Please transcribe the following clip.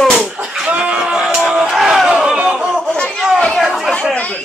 Oh, that just happened.